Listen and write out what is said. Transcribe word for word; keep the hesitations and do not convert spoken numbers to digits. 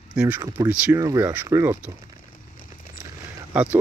Nemško policijo in vojaško enoto. A to.